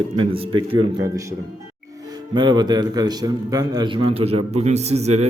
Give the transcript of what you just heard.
Etmenizi bekliyorum kardeşlerim. Merhaba değerli kardeşlerim, ben Ercüment Hoca. Bugün sizlere